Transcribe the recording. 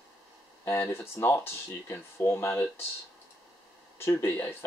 And if it's not, you can format it to be a